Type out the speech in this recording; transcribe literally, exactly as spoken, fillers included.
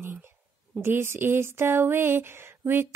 This is the way we.